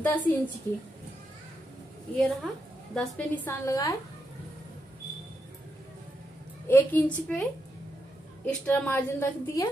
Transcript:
10 inch की। ये रहा, 10 पे निशान लगाए, 1 इंच पे एक्स्ट्रा मार्जिन रख दिया।